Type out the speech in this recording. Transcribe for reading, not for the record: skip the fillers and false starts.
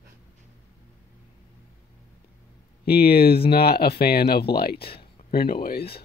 He is not a fan of light or noise.